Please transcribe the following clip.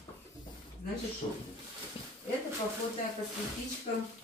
Значит, это походная косметичка.